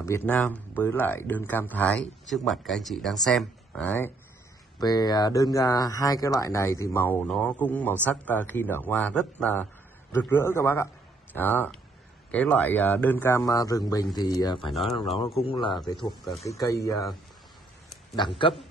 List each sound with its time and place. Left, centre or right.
0.0 s speech: centre
14.7 s speech: centre
15.1 s speech: left
18.1 s speech: centre